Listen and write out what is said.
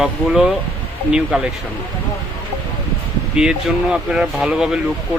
সবগুলো new collection. বিয়ের জন্য আপনারা ভালোভাবে লুক করে।